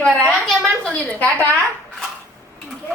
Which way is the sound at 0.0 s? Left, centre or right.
Centre.